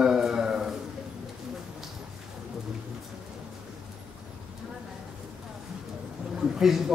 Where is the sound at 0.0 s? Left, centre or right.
Centre.